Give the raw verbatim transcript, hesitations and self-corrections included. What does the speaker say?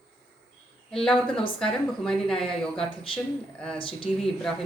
എല്ലാവർക്കും നമസ്കാരം. ബഹുമാന്യനായ യോഗാധ്യക്ഷൻ ആ, ശ്രീ ടി വി ഇബ്രാഹിം.